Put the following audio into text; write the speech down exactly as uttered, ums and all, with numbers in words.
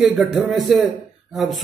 के गट्ठर में से।